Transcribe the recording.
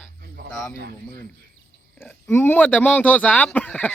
ตามีหมูมื่น มัวแต่มองโทรศัพท์